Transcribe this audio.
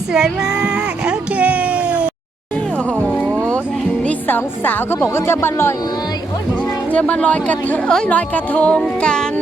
สวยมาก โอเค โอ้โห นี่สองสาวเขาบอกว่าจะมาลอยกระทงเอ้ยลอยกระทงกัน